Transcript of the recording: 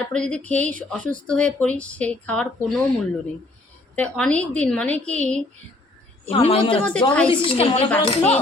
তারপরে যদি খেয়েই অসুস্থ হয়ে পড়ি, সেই খাওয়ার কোনো মূল্য নেই। তাই অনেক দিন মানে কি এমনি মধ্যে মধ্যে খাই স্কুলে গিয়ে, বাড়িতে।